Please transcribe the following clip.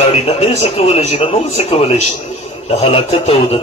نه دی څه کولی شي، نه نور څه کولی شي. د هلاکت او د.